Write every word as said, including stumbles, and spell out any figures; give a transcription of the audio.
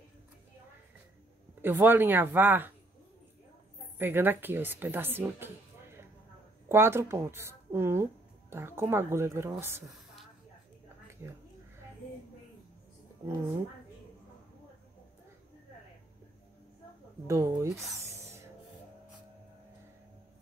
Eu vou alinhavar pegando aqui, ó, esse pedacinho aqui. Quatro pontos. Um, tá? Como a agulha é grossa. Aqui, ó. Um, dois,